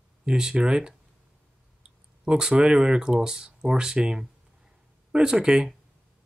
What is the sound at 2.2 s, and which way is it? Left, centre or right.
Speech, centre.